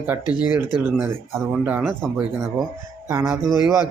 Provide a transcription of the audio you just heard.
Cut ചെയ്തെടുത്തിടുന്നത്. അതുകൊണ്ടാണ് സംഭവിക്കുന്നത്. അപ്പോൾ കാണാത്തത് ഒഴിവാക്കി.